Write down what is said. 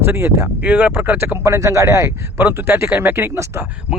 अडचणी येत्या. वेगवेगळ्या प्रकारच्या कंपन्यांच्या गाड्या आहे, परंतु त्या ठिकाणी मेकॅनिक नसता. मग.